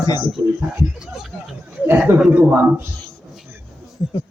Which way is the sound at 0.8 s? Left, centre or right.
Centre.